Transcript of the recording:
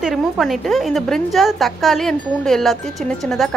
Remove பண்ணிவிட்டு இந்த பிரிஞ்சால், தக்காளி அண்ட் பூண்டு எல்லாத்தையும் சின்ன சின்னதாக.